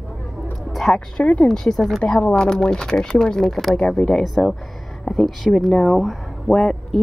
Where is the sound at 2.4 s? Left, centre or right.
Centre.